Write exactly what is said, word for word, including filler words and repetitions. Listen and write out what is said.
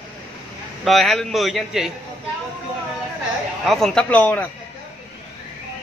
Đời hai không mười nha anh chị. Đó, phần tắp lô nè.